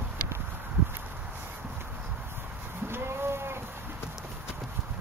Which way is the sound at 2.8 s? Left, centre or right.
Right.